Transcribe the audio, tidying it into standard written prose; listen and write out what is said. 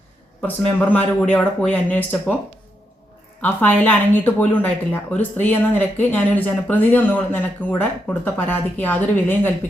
കുറച്ച് മെമ്പർമാർ കൂടി അവിടെ പോയി അന്വേഷിച്ചപ്പോൾ ആ ഫയൽ അനങ്ങിയിട്ട് പോലും ഉണ്ടായിട്ടില്ല. ഒരു സ്ത്രീ എന്ന നിലക്ക് ഞാനൊരു ജനപ്രതിനിധി എന്ന നിലക്ക് കൂടെ കൊടുത്ത പരാതിക്ക് യാതൊരു വിലയും.